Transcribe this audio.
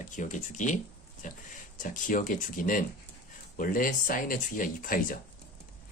기역의 주기. 자, 기역의 주기는 원래 사인의 주기가 2파이죠.